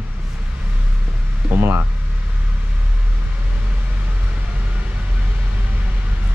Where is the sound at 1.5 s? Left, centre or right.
Right.